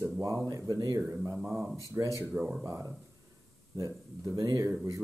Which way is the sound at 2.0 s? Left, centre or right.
Right.